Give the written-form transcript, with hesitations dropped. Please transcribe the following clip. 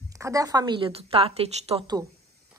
Cadê a família do Tate Totu?